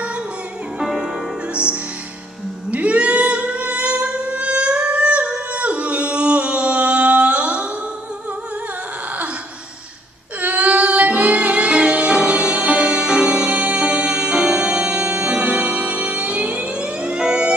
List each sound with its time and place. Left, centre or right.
0.7 s music: centre
2.7 s music: right
10.4 s music: right